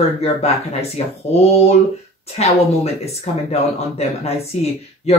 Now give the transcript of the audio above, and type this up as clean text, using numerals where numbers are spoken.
Turn your back, and I see a whole tower moment is coming down on them, and I see your